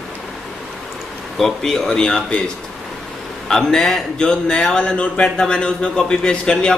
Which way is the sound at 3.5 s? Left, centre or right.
Centre.